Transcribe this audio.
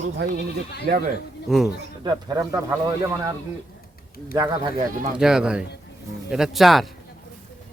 ভাই উনি যে খিলাবে, এটা ফ্রেমটা ভালো হলে মানে আর কি জায়গা থাকে আর কি মাংস। জায়গা থাকে। এটা চার।